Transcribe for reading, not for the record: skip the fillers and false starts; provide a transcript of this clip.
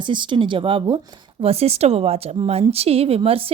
వశిష్ఠుని జవాబు. వశిష్ఠ ఉవాచ. మంచి విమర్శ.